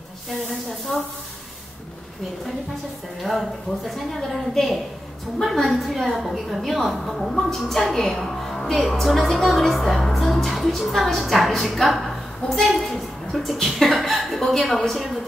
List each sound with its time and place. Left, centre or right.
3.2 s a woman's voice: centre
10.0 s music: centre
10.5 s a woman's voice: centre